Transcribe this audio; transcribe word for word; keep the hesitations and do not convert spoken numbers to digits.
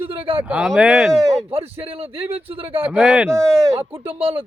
గాక. ఆమేన్. మా పరిచర్యలను దీవించుదురుగాక. ఆమేన్. మా కుటుంబాలను.